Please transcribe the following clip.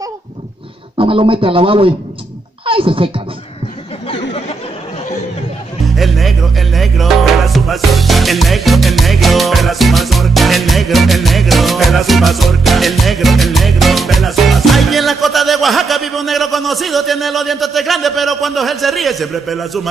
No me lo mete al lavabo y ¡ay, se seca! El negro, el negro, pela su mazorca. El negro, el negro, pela su mazorca. El negro, el negro, pela su mazorca. El negro, el negro, pela su mazorca. Ahí en la costa de Oaxaca vive un negro conocido, tiene los dientes grandes, pero cuando él se ríe siempre pela su mazorca.